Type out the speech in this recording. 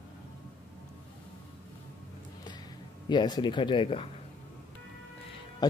ये ऐसे लिखा जाएगा।